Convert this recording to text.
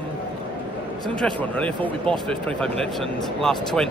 It's an interesting one, really. I thought we bossed first 25 minutes and last 20.